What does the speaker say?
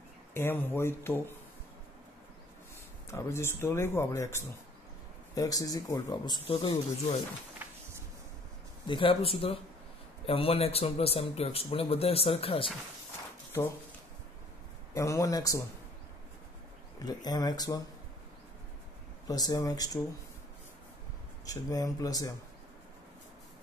એમ હોય તો આપણે જે સૂત્ર લખ્યું આપણે એક્સનું, x is equal to, આપણું સૂત્ર કયું હતું? જો, આવ્યું, દેખાય આપણું સૂત્ર, m one x one plus m two x, પણ એ બધા સરખા છે. તો એમ one x one એટલે m x one plus m x two છેદમાં એમ પ્લસ એમ.